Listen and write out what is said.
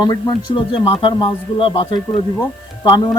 Commitment ছিল যে মাথার মাছগুলো বাছাই করে দিব, তো আমি।